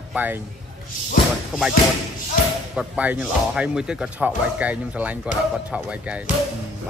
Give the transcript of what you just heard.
បែងគាត់ក្បាច់គាត់បែងល្អហើយមួយទៀតគាត់ឆក់វាយកែងខ្ញុំស្រឡាញ់គាត់គាត់ឆក់វាយកែង។